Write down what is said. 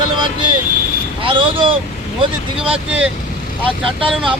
వంచి ఆ రోజు మోదీ దిగి వచ్చి ఆ చట్టాలను.